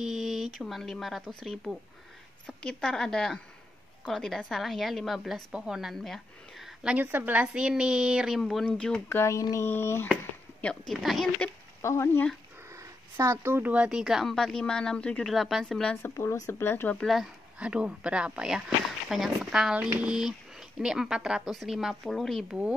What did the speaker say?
Cuman 500.000. Sekitar ada kalau tidak salah ya 15 pohonan ya. Lanjut sebelah sini rimbun juga ini. Yuk kita intip pohonnya. 1 2 3 4 5 6 7 8 9 10 11 12. Aduh, berapa ya? Banyak sekali. Ini 450.000.